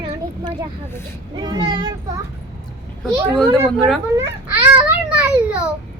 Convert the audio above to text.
অনেক মজা হবে। সত্যি বলতে বন্ধুরা, আবার মারলো।